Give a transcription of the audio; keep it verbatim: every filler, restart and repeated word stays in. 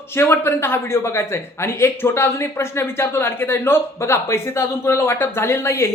शेवटपर्यंत हा व्हिडिओ बघायचा आहे. आणि एक छोटा अजून एक प्रश्न विचारतो लाडके ताईंनो. बघा, पैसे तर अजून कोणाला वाटप झालेलं नाहीये.